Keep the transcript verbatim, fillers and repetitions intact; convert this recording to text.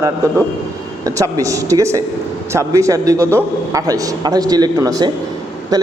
আট কত? ছাব্বিশ, ঠিক আছে? ছাব্বিশ আর দুই কত? আঠাইশ। আঠাইশটি ইলেকট্রন আছে। তাহলে।